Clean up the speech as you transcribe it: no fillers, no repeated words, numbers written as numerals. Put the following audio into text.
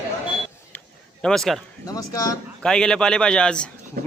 नमस्कार. नमस्कार. काय गेले पालेभाज्या आज?